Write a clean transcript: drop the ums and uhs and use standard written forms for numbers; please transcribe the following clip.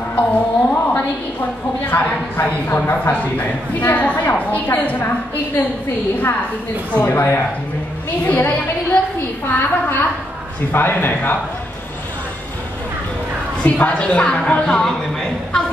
อ๋อ ตอนนี้กี่คนครบยัง ขาดอีกคนครับขาดสีไหน พี่เดียเขาเขย่าพร้อมกันใช่ไหม อีกหนึ่งสีค่ะ อีกหนึ่งคน สีอะไรอ่ะที่ไม่ มีสีอะไรยังไม่ได้เลือกสีฟ้าป่ะคะ สีฟ้าอยู่ไหนครับ สีฟ้าจะเดินมาหาพี่เองเลยไหม เอา